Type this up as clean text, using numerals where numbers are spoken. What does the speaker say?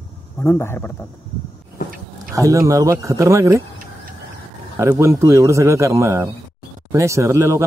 म्हणून बाहेर पडतात. आईला नरबा खतरनाक रे. अरे पण तू एवढं सगळं करणार, पण या शहरातल्या लोकांना.